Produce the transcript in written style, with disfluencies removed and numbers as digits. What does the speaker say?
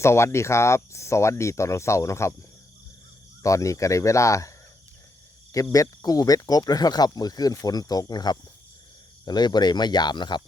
สวัสดีครับ สวัสดีตอนเช้านะครับ ตอนนี้ก็ได้เวลา เก็บเบ็ดกู้เบ็ดกบแล้วนะครับเมื่อคืนฝนตกนะครับ ก็เลยบ่ได้มายามนะครับ